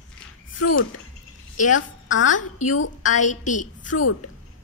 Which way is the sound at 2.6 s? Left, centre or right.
Left.